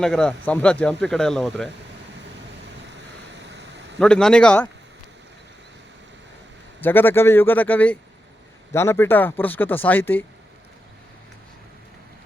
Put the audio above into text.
ನಗರ ಸಾಮ್ರಾಜ್ಯ ಹಂಪಿ ಕಡೆ ಎಲ್ಲ ಹೋದರೆ ನೋಡಿ, ನಾನೀಗ ಜಗದ ಕವಿ, ಯುಗದ ಕವಿ, ಜ್ಞಾನಪೀಠ ಪುರಸ್ಕೃತ ಸಾಹಿತಿ.